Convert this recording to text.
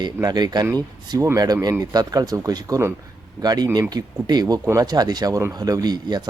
नागरिकांनी CO madam यांनी तात्काळ चौकशी करून गाडी नेमकी कुठे व कोणाच्या आदेशावरून हलवली याचा.